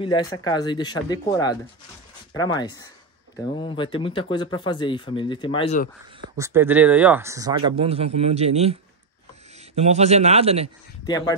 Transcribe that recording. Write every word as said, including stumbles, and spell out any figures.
Essa casa aí, deixar decorada pra mais. Então vai ter muita coisa pra fazer aí, família. Tem mais o, os pedreiros aí, ó. Esses vagabundos vão comer um dinheirinho. Não vão fazer nada, né? Tem a parte